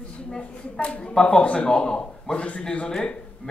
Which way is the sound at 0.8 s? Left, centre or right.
Left.